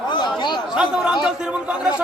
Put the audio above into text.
সাজনগর অঞ্চল তৃণমূল কংগ্রেস।